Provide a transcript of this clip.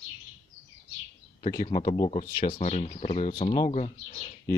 Таких мотоблоков сейчас на рынке продается много. И